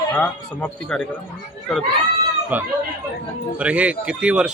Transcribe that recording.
हा समाप्ती कार्यक्रम आम्ही करत असतो. बरं, हे किती वर्ष?